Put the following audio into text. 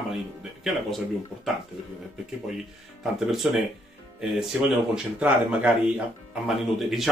Mani nude, che è la cosa più importante, perché poi tante persone si vogliono concentrare magari a mani nude.